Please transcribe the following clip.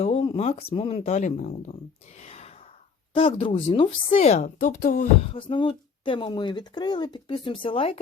Макс Моменталі Мелдон. Так, друзі, ну все. Тобто основну тему ми відкрили. Підписуємося, лайкаємо.